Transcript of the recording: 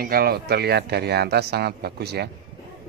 Ini kalau terlihat dari atas sangat bagus ya.